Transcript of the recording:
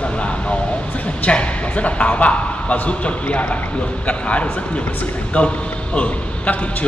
Rằng là nó rất là trẻ, nó rất là táo bạo và giúp cho Kia đạt được, gặt hái được rất nhiều cái sự thành công ở các thị trường.